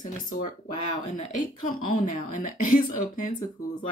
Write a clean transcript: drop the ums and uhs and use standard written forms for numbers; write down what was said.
Ten of Swords. Wow. And the eight, come on now. And the Ace of Pentacles.